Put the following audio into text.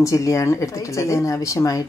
ചില്ലിയാണ് എടുത്തിട്ടുള്ളത്. ആവശ്യമായിട്ട്.